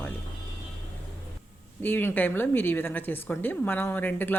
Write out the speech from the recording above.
Evening టైంలో మీరు ఈ విధంగా చేసుకోండి. మనం 2 గ్లాసులు.